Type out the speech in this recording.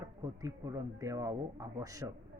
ক্ষতিপূরণ দেওয়াও আবশ্যক।